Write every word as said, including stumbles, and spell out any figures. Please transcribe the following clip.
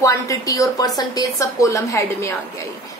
Quantity और percentage सब column head में आ गया ये।